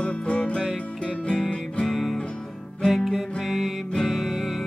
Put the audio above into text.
For making me me, making me me.